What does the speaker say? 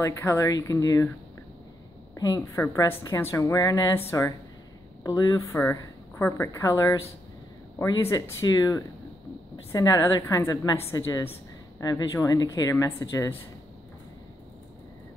Color, you can do pink for breast cancer awareness or blue for corporate colors, or use it to send out other kinds of messages, visual indicator messages.